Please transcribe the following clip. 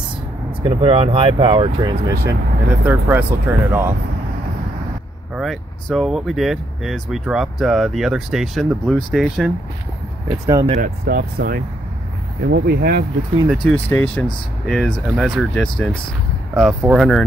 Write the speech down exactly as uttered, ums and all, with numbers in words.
It's gonna put it on high power transmission, and the third press will turn it off. All right, so what we did is we dropped uh, the other station, the blue station. It's down there, that stop sign. And what we have between the two stations is a measured distance of four hundred.